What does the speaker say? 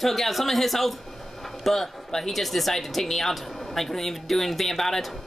Took out some of his health, but he just decided to take me out. I couldn't even do anything about it.